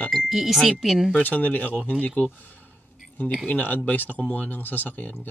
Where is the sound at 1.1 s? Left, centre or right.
Left.